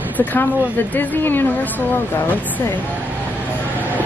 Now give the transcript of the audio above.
It's a combo of the Disney and Universal logo. Let's see.